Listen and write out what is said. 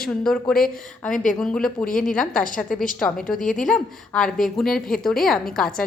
সুন্দর করে আমি বেগুনগুলো পুড়িয়ে নিলাম, তার সাথে বেশ টমেটো দিয়ে দিলাম। আর বেগুনের ভেতরে আমি কাঁচা